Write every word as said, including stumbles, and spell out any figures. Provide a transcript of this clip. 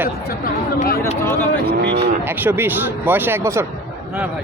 একশো বিশ, বয়সে এক বছর। হ্যাঁ ভাই।